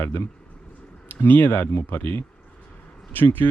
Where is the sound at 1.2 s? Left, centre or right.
Left.